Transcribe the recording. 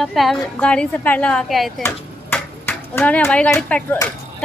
पैर गाड़ी से पैर लगा के आए थे, उन्होंने हमारी गाड़ी पेट्रोल।